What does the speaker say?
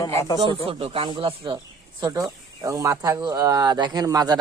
একদম ছোট, কানগুলা ছোট ছোট এবং মাথা দেখেন মাজাটা।